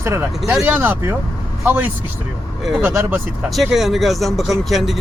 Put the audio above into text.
Sıkıştırarak. Derya ne yapıyor? Havayı sıkıştırıyor. Evet. Bu kadar basit kardeşim. Çek ayağını gazdan bakalım kendi.